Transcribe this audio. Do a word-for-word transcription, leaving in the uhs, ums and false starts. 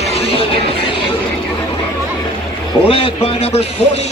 Led by number forty.